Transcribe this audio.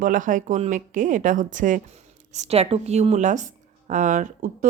বলা হয় কোন মেঘকে? এটা হচ্ছে স্ট্র্যাটোকিউমুলাস। আর উত্তর